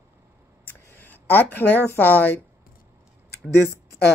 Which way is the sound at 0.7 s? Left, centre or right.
Left.